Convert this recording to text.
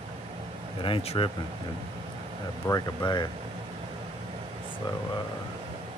It ain't tripping. That breaker bad. So.